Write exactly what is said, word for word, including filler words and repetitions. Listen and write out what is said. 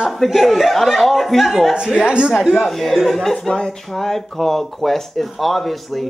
Half the gate out of all people. See, that's jacked up, man. And that's why A Tribe Called Quest is obviously.